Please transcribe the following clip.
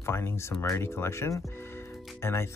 Finding some rarity collection, and I